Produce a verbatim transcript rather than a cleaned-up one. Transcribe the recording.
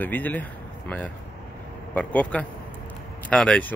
Видели? Моя парковка. А, да, еще.